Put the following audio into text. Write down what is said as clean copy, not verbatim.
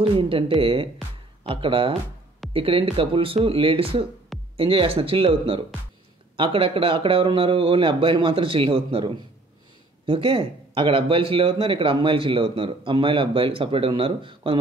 ఏంటంటే ఇక్కడ ఏంటి couples ladies enjoy చేస్తున్నారు, చిల్ అవుతున్నారు. అక్కడ ఎవరున్నారు? ఓన్లీ అబ్బాయిలు మాత్రం చిల్ అవుతున్నారు. ఓకే, అక్కడ అబ్బాయిలు చిల్ అవుతున్నారు, ఇక్కడ అమ్మాయిలు చిల్ అవుతున్నారు. అమ్మాయిలు అబ్బాయిలు సపరేట్గా ఉన్నారు. కొంతమంది.